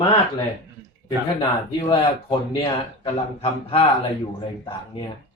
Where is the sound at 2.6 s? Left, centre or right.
Left.